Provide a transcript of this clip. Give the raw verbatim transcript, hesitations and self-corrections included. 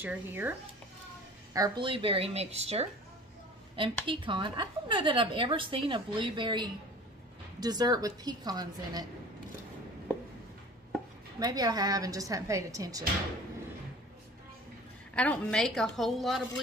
Here, our blueberry mixture and pecan. I don't know that I've ever seen a blueberry dessert with pecans in it. Maybe I have and just haven't paid attention. I don't make a whole lot of